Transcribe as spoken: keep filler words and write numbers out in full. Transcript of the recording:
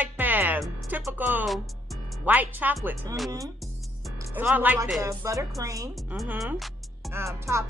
Like the typical white chocolate to me. Mm-hmm. It's more So I like this. like A buttercream. Mm-hmm. Um, top.